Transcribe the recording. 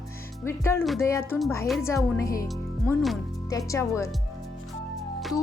विठ्ठल हृदयातून बाहेर जाऊ नये म्हणून त्याच्यावर.